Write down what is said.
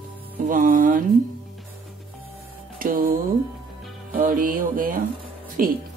1 2 और ये हो गया 3।